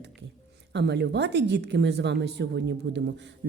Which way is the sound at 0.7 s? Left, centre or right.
Right.